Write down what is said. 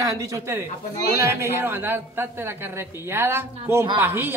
Han dicho ustedes. Una vez me dijeron andar date la carretillada con pajilla.